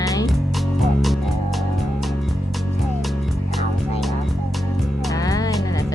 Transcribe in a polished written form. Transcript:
ใช่นั่นแหละ